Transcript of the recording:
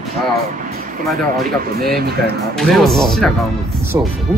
ああ、この間はありがとうね、みたいな、お礼をしなあかん。そうそう。